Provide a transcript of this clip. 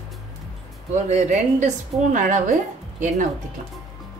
ஒரு 2 ஸ்பூன் அளவு எண்ணெய் ஊற்றிக்கலாம்.